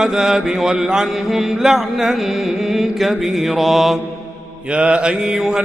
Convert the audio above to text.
العذاب والعنهم لعنا كبيرا. يا أيها.